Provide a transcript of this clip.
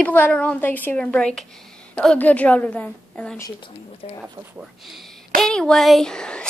People that are on Thanksgiving break, a good job to them. And then she's playing with her iPhone 4. Anyway,